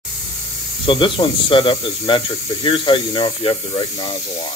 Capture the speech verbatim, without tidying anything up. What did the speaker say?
So this one's set up as metric, but here's how you know if you have the right nozzle on.